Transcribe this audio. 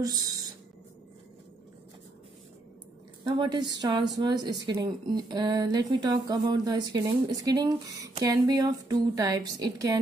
Now what is transverse skidding? Let me talk about the skidding. Skidding can be of two types. It can